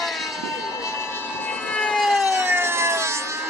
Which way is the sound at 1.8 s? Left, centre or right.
Centre.